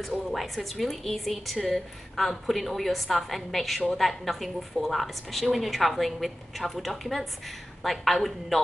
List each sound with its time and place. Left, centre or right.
0.0 s a woman's voice: centre